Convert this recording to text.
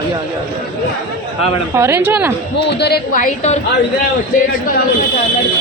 हाँ madam. Orange वाला. वो उधर एक व्हाइट और बेज कलर का था लड़की.